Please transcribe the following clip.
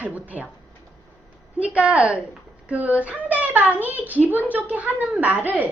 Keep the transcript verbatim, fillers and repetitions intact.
잘 못해요. 그러니까 그 상대방이 기분 좋게 하는 말을.